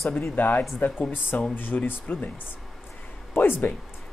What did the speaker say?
Responsabilidades da Comissão de Jurisprudência. Pois bem,